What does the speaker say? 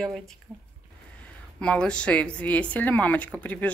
Девочка. Малышей взвесили. Мамочка прибежала.